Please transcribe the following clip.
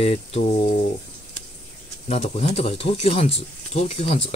なんだこれ、なんとか東急ハンズ。東急ハンズか。